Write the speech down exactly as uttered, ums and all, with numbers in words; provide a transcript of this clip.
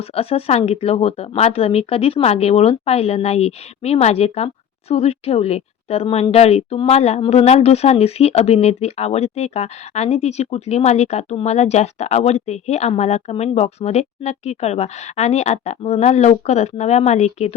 असं सांगितलं होतं. मात्र मी कधीच मागे वळून पाहिलं नाही. मी माझे काम सुरूच ठेवले. तर मंडळी, तुम्हाला मृणाल दुसानीस ही अभिनेत्री आवडते का आणि तिची कुठली मालिका तुम्हाला जास्त आवडते हे आम्हाला कमेंट बॉक्समध्ये नक्की कळवा. आणि आता मृणाल लवकरच नव्या मालिकेतून.